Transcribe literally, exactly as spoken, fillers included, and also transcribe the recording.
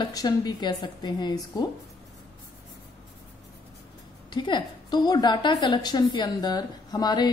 Collection भी कह सकते हैं इसको, ठीक है। तो वो डाटा कलेक्शन के अंदर हमारे।